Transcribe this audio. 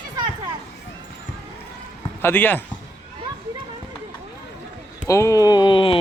Hadi gel. Oo.